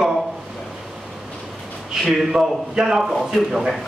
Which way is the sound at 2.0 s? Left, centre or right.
Centre.